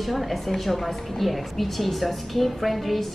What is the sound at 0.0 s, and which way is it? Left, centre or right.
A woman's voice, centre.